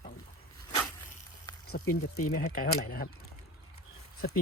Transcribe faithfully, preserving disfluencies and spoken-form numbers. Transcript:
สปินจะตีไม่ค่อยไกลเท่าไหร่นะครับ สปิน